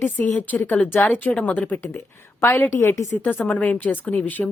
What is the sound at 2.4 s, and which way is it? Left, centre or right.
Speech, left.